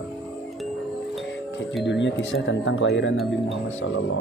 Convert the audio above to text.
Judulnya Kisah tentang Kelahiran Nabi Muhammad SAW.